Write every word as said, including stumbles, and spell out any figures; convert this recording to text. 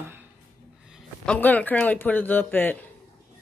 I'm gonna currently put it up at.